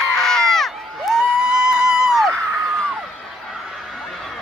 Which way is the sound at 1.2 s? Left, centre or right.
Centre.